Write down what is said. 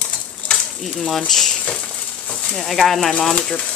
Eating lunch. Yeah, I got my mom to